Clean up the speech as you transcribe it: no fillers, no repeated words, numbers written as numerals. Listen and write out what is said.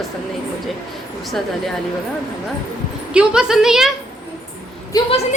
पसंद नहीं मुझे. गुस्सा झाले, आली बघा, थांबा. क्यों पसंद नहीं है? क्यों पसंद?